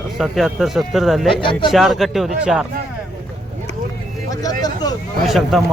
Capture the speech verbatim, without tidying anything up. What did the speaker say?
सत्याहत्तर सत्तर झाले आणि चार कट्टे होते चार. बघू शकता.